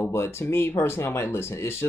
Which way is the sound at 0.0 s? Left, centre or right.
Left.